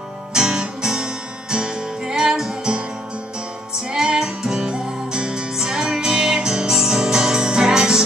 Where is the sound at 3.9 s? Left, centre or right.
Centre.